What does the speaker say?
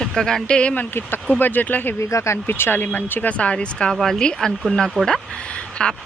చక్కగా అంటే మనకి తక్కువ బడ్జెట్లో హెవీగా కనిపించాలి, మంచిగా సారీస్ కావాలి అనుకున్నా కూడా.